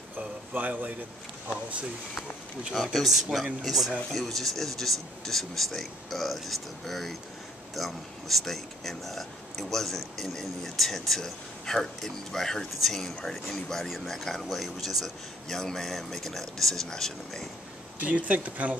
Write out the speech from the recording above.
Violated the policy. Would you like to explain what happened? It was just a mistake, just a very dumb mistake, and it wasn't in any intent to hurt anybody, hurt the team, hurt anybody in that kind of way. It was just a young man making a decision I shouldn't have made. Do you think the penalty